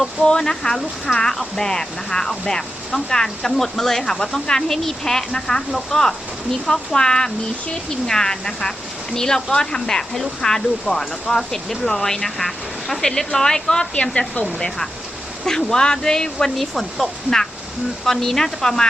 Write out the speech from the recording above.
โก้นะคะลูกค้าออกแบบนะคะ ออกแบบต้องการกำหนดมาเลยค่ะ ว่าต้องการให้มีแพะนะคะ แล้วก็มีข้อความมีชื่อทีมงานนะคะ อันนี้เราก็ทำแบบให้ลูกค้าดูก่อน แล้วก็เสร็จเรียบร้อยนะคะพอเสร็จเรียบร้อยก็เตรียมจะส่งเลยค่ะ แต่ว่าด้วยวันนี้ฝนตกหนัก ตอนนี้น่าจะประมาณ